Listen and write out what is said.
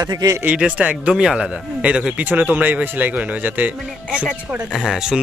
থেকে এই ড্রেসটা একদমই আলাদা। এই দেখো পিছনে তোমরা এইভাবে সেলাই করে নেবে যাতে মানে অ্যাটাচ করা যায়। হ্যাঁ।